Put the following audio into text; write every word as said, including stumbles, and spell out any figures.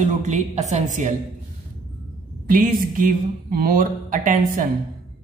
Absolutely essential. Please give more attention.